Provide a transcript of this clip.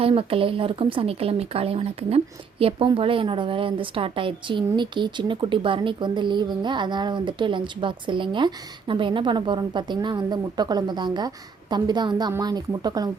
Hi மக்களே, எல்லாருக்கும் சனிக்கிழமை காலை வணக்கங்க. எப்பவும் போல் என்னோடய வேலை வந்து ஸ்டார்ட் ஆயிடுச்சு. இன்றைக்கி சின்ன குட்டி பரணிக்கு வந்து லீவுங்க. அதனால் வந்துட்டு லஞ்ச் பாக்ஸ் இல்லைங்க. நம்ம என்ன பண்ண போகிறோம்னு பார்த்தீங்கன்னா வந்து முட்டை குழம்பு தாங்க. தம்பி தான் வந்து அம்மா இன்றைக்கி முட்டை குழம்பு.